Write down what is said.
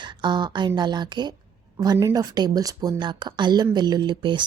And అలాగే 1.5 table spoon దాకా అల్లం వెల్లుల్లి పేస్ట్.